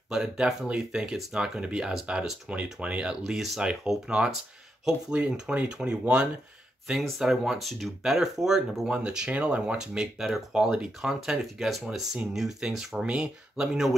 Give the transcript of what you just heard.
But I definitely think it's not going to be as bad as 2020. At least I hope not. Hopefully in 2021, things that I want to do better for. Number one, the channel. I want to make better quality content. If you guys want to see new things for me, let me know what